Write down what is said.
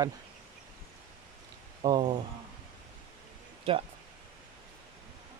Oh. Da.